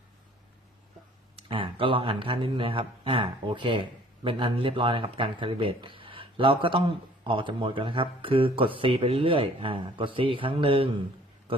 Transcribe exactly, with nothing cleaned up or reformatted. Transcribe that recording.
อ่า ก็ลองอ่านค่านิดนึงนะครับ อ่า โอเค เป็นอันเรียบร้อยนะครับ การ calibrate เราก็ต้องออกจากโหมดกันนะครับ คือกด C ไปเรื่อยๆ อ่า กด C อีกครั้งหนึ่ง กด